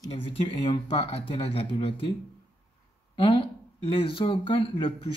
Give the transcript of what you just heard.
Les victimes n'ayant pas atteint l'âge de la puberté ont les organes les plus